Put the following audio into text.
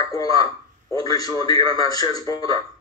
kola, odlično odigrana 6 boda.